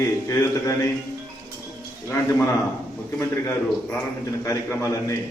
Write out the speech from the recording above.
చేయూత కానీ ఇలాంటి మన ముఖ్యమంత్రి గారు ప్రారంభించిన కార్యక్రమాలన్నీ.